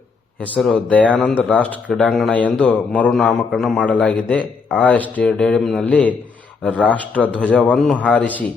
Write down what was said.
ಹೆಸರು ದಯಾನಂದ ರಾಷ್ಟ್ರ ಕ್ರೀಡಾಂಗಣ ಎಂದು ಮರುನಾಮಕರಣ ಮಾಡಲಾಗಿದೆ. ಆ ಸ್ಟೇಡಿಯಂನಲ್ಲಿ ರಾಷ್ಟ್ರಧ್ವಜವನ್ನು ಹಾರಿಸಿ.